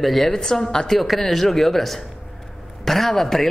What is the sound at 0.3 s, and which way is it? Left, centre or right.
Speech, centre.